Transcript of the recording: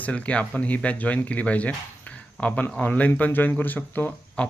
असेल की आपण ही बॅच जॉईन केली पाहिजे. आपण ऑनलाईन पण जॉईन करू शकतो.